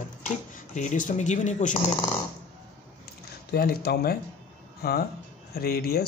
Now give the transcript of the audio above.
ठीक, रेडियस तो हमें गिवन है क्वेश्चन में, तो यहाँ लिखता हूँ मैं, हाँ, रेडियस।